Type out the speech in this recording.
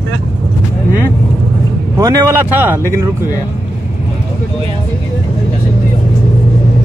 होने वाला था लेकिन रुक गया।